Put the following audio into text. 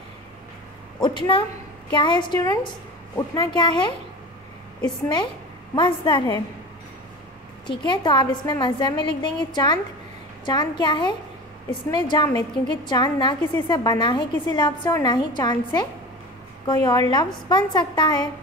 उठना क्या है स्टूडेंट्स? उठना क्या है? इसमें मसदर है, ठीक है, तो आप इसमें मसदर में लिख देंगे। चांद, चांद क्या है? इसमें जामिद, क्योंकि चांद ना किसी से बना है किसी लफ्ज़ से और ना ही चांद से कोई और लफ्ज़ बन सकता है।